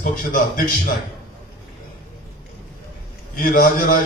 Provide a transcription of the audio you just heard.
ಪಕ್ಷದ ಅಧ್ಯಕ್ಷನಾಗಿ ಈ ರಾಜರಾಜ.